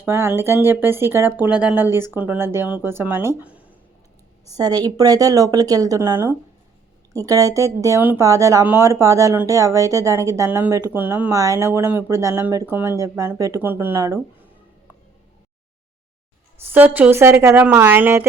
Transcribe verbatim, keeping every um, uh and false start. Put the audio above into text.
అందుకని చెప్పేసి ఇక్కడ పూలదండలు తీసుకుంటున్నా దేవుని కోసం అని. సరే, ఇప్పుడైతే లోపలికి వెళ్తున్నాను. ఇక్కడైతే దేవుని పాదాలు, అమ్మవారి పాదాలు ఉంటాయి, అవి అయితే దానికి దండం పెట్టుకున్నాం. మా ఆయన కూడా ఇప్పుడు దండం పెట్టుకోమని చెప్పాను, పెట్టుకుంటున్నాడు. సో చూసారు కదా, మా ఆయన అయితే.